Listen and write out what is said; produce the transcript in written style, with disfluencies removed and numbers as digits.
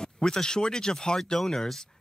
With a shortage of heart donors,